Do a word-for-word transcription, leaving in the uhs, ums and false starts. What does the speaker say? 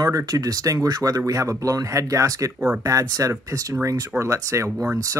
In order to distinguish whether we have a blown head gasket or a bad set of piston rings, or let's say a worn cylinder.